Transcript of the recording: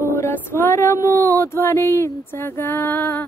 స్వరము ధ్వనించగా.